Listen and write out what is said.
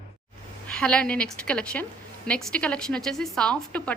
Hello అండి, next collection వచ్చేసి soft.